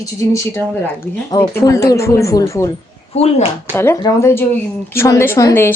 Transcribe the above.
কিছু জিনিস এটার মধ্যে রাখবি। হ্যাঁ, ও ফুল টুল, ফুল ফুল ফুল ফুল না, তাহলে এটার মধ্যে যে ওই সন্দেশ। সন্দেশ।